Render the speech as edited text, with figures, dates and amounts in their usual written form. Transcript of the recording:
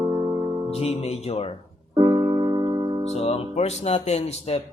G major. So, ang first natin step.